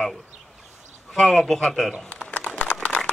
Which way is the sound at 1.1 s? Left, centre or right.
Centre.